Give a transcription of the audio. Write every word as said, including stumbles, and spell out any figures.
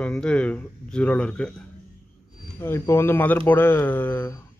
வந்து ஜீரோவில் இருக்குது. இப்போ வந்து மதர் போர்டு.